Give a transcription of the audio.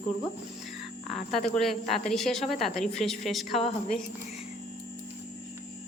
করব। আর তাতে করে তাড়াতাড়ি শেষ হবে, তাড়াতাড়ি ফ্রেশ ফ্রেশ খাওয়া হবে।